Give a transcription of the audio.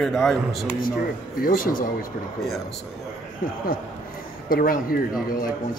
To Iowa, so you know. The ocean's always pretty cool. Yeah. So yeah. But around here, do you go like once?